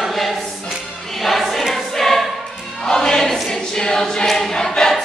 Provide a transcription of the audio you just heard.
Lips, the ice in her stare, all innocent children.